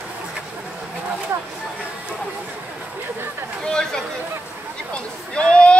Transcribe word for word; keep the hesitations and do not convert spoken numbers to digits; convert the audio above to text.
用意食一本です。よ。